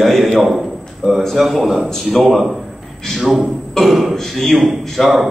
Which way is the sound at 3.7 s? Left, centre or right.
Centre.